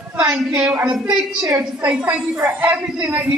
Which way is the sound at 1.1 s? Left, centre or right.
Right.